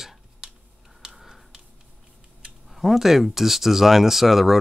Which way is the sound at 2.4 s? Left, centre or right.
Centre.